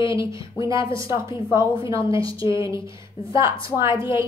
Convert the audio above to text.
We never stop evolving on this journey. That's why the